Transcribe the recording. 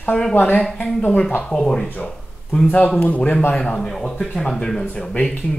혈관의 행동을 바꿔버리죠. 분사구문 오랜만에 나왔네요. 어떻게 만들면서요? Making.